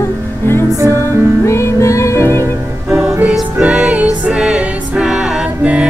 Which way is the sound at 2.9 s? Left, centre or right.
Centre.